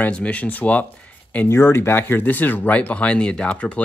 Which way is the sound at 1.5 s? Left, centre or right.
Left.